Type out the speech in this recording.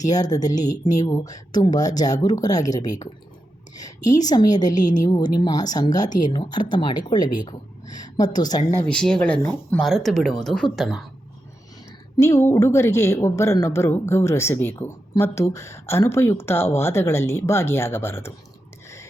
ದ್ವಿತೀಯಾರ್ಧದಲ್ಲಿ ನೀವು ತುಂಬ ಜಾಗರೂಕರಾಗಿರಬೇಕು. ಈ ಸಮಯದಲ್ಲಿ ನೀವು ನಿಮ್ಮ ಸಂಗಾತಿಯನ್ನು ಅರ್ಥ ಮಾಡಿಕೊಳ್ಳಬೇಕು ಮತ್ತು ಸಣ್ಣ ವಿಷಯಗಳನ್ನು ಮರೆತು ಬಿಡುವುದು ಉತ್ತಮ. ನೀವು ಹುಡುಗರಿಗೆ ಒಬ್ಬರನ್ನೊಬ್ಬರು ಗೌರವಿಸಬೇಕು ಮತ್ತು ಅನುಪಯುಕ್ತ ವಾದಗಳಲ್ಲಿ ಭಾಗಿಯಾಗಬಾರದು.